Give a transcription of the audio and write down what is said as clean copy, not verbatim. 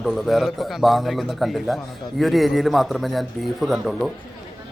വേറെ ഭാഗങ്ങളിലൊന്നും കണ്ടില്ല. ഈ ഒരു ഏരിയയിൽ മാത്രമേ ഞാൻ ബീഫ് കണ്ടുള്ളൂ.